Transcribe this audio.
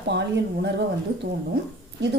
பாலியல் உணர்வை வந்து தூண்டும். இது.